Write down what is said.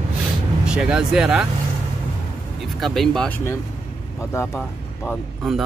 Chegar a zerar e ficar bem baixo mesmo, pra dar pra andar.